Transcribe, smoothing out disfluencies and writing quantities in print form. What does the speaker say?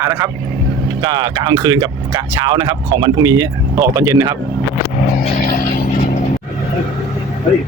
นะครับ ก็กะกลางคืนกับกะเช้านะครับ ของวันพรุ่งนี้ออกตอนเย็นนะครับ